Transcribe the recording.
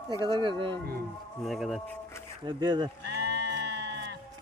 1000। 1000, 2000।